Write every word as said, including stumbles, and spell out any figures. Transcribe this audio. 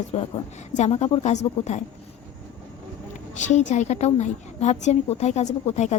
এখন জামা কাপড় কাচবো কোথায়, সেই জায়গাটাও নাই। ভাবছি আমি কোথায় কাচবো, কোথায় কাচবো।